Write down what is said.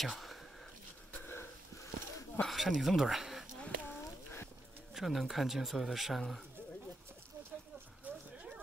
哇，山顶这么多人，这能看清所有的山了。